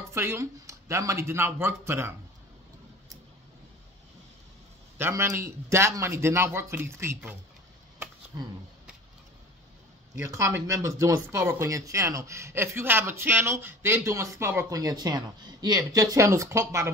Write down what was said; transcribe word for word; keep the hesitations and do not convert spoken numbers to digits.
For you. That money did not work for them. That money, that money did not work for these people. Hmm. Your karmic members doing spell work on your channel. If you have a channel, they're doing spell work on your channel. Yeah, but your channel's cloaked by the